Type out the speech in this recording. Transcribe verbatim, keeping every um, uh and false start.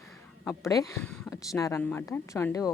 అప్పుడే వచ్చినారనమాట. చూడండి.